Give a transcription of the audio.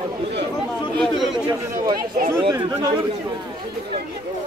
Söz değil, ben alırım.